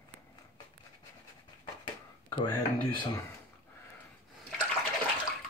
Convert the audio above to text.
Go ahead and do some